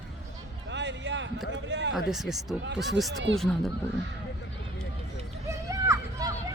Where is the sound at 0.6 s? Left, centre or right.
Right.